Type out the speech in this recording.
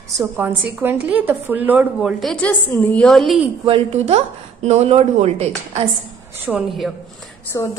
So consequently, the full load voltage is nearly equal to the no load voltage as shown here. So